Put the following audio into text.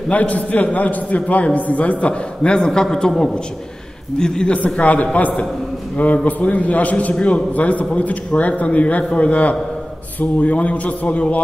Najčistije pare, mislim, zaista ne znam kako je to moguće. I da se krade. Pazite, gospodin Ilijašević je bio zaista politički korektan i rekao je da su i oni učestvovali u